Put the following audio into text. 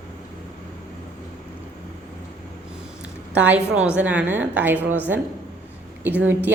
തായ് frozen ആണ്. തായ് frozen 200.